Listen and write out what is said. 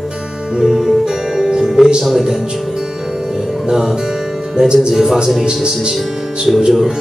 很悲伤的感觉。对，那阵子也发生了一些事情，所以我就。